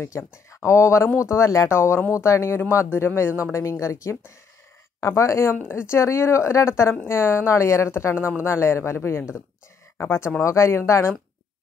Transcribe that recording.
വയ്ക്കാം. ഓവർ മൂത്തതല്ല കേട്ടോ, ഓവർ മൂത്താണെങ്കിൽ ഒരു മധുരം വരും നമ്മുടെ മീൻ കറിക്ക്. അപ്പോൾ ചെറിയൊരു ഒരിടത്തരം നാളികേരം എടുത്തിട്ടാണ് നമ്മൾ നാളികേരപ്പാൽ പിഴിയേണ്ടത്. ആ പച്ചമുളകൊക്കെ അരിയുന്നതാണ്.